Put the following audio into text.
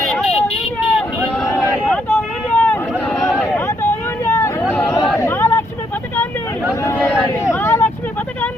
Auto union, auto union, auto union. Mahalakshmi పథకాన్ని, మహాలక్ష్మి పథకాన్ని.